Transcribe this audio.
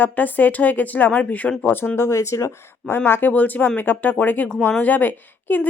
মেকআপটা সেট হয়ে গেছিলো, আমার ভীষণ পছন্দ হয়েছিল। আমি মাকে বলছি, মা মেকআপটা করে কি ঘুমানো যাবে? কিন্তু।